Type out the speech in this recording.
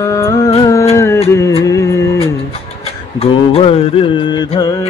Govardhan.